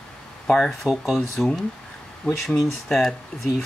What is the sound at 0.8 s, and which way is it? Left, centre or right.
Speech, centre.